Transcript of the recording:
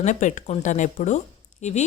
పెట్టుకుంటాను ఎప్పుడు. ఇవి.